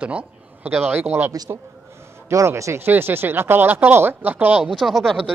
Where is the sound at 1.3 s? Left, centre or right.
Right.